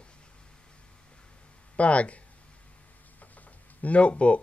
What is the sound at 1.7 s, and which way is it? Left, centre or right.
Speech, left.